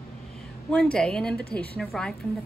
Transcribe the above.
One day, an invitation arrived from the